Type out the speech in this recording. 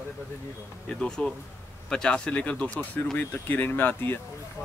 ये 250 से लेकर 280 रुपये तक की रेंज में आती है।